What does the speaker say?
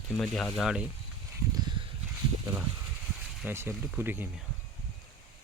मध्ये हा झाड आहे. चला, अशी आपली पुरी किमया.